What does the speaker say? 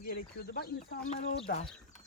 Gerekiyordu. Bak insanlar orada.